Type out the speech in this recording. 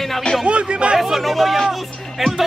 En avión. Por eso no voy en bus. Entonces.